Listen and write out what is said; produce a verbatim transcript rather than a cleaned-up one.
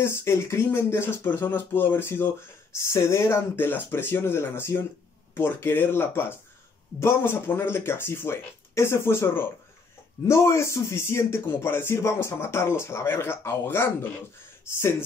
El crimen de esas personas pudo haber sido ceder ante las presiones de la nación por querer la paz. Vamos a ponerle que así fue. Ese fue su error. No es suficiente como para decir vamos a matarlos a la verga ahogándolos.